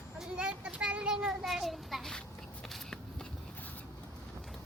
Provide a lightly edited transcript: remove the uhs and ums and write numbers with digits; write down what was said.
엄마, 빨리 놀아야겠다.